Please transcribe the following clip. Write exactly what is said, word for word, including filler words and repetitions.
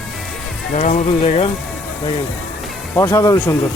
দেখার মতন জায়গা, দেখেন অসাধারণ সুন্দর।